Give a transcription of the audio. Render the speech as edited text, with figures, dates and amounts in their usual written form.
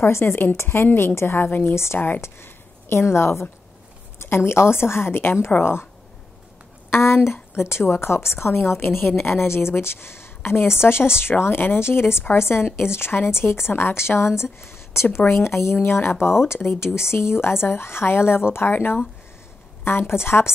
Person is intending to have a new start in love. And we also had the Emperor and the Two of Cups coming up in hidden energies, which, I mean, is such a strong energy. This person is trying to take some actions to bring a union about. They do see you as a higher level partner, and perhaps